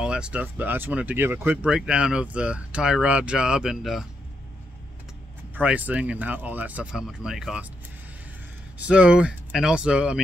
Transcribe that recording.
All that stuff, but I just wanted to give a quick breakdown of the Tyrod job and pricing and how all that stuff, how much money it cost. So, and also, I mean,